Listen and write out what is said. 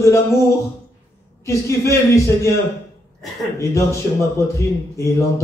De l'amour. Qu'est-ce qu'il fait, lui, Seigneur? Il dort sur ma poitrine et il entend.